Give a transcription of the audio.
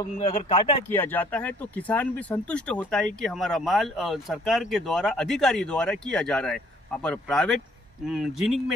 अगर काटा किया जाता है तो किसान भी संतुष्ट होता है कि हमारा माल सरकार के द्वारा, अधिकारी द्वारा किया जा रहा है। वहाँ पर प्राइवेट जिनिंग में।